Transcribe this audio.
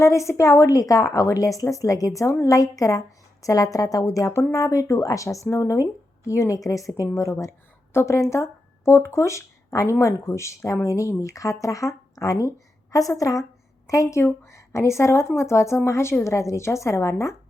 Recipe आवडली का? आवडली असल्यास लगेच जाऊन लाईक करा. चला तर आता उद्या पुन्हा भेटू अशाच नवनवीन युनिक रेसिपींबरोबर. तोपर्यंत पोट खुश आणि मन खुश, त्यामुळे नेहमी खात राहा आणि हसत राहा. Thank you. आणि सर्वात महत्त्वाचं, महाशिवरात्रीच्या सर्वांना.